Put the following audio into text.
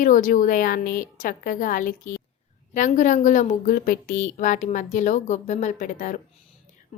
రోజు ఉదయాన్నే చక్కగా అలికి రంగురంగుల ముగ్గులు పెట్టి వాటి మధ్యలో గొబ్బెమ్మలు పెడతారు.